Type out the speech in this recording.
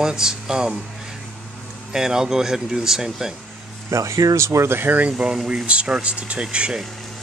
And I'll go ahead and do the same thing. Now here's where the herringbone weave starts to take shape.